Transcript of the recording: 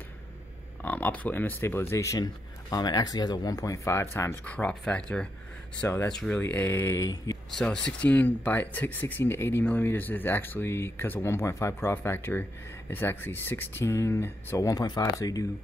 Optical image stabilization. It actually has a 1.5 times crop factor. So that's really a, so 16 to 80 millimeters is actually, because of 1.5 crop factor, it's actually 16, so 1.5, so you do